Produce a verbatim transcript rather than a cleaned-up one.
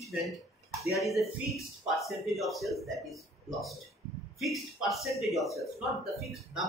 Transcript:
There is a fixed percentage of cells that is lost. Fixed percentage of cells, not the fixed number.